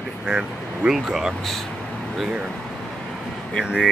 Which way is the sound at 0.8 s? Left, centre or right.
Centre.